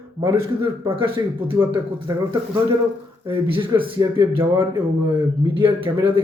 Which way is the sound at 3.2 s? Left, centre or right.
Centre.